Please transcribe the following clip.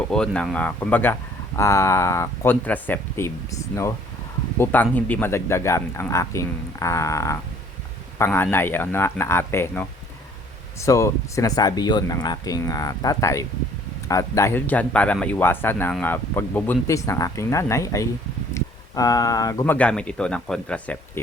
Ng kumbaga contraceptives, no, upang hindi madagdagan ang aking panganay na ate, no. So sinasabi yon ng aking tatay. At dahil dyan, para maiwasan ang pagbubuntis ng aking nanay ay gumagamit ito ng contraceptive.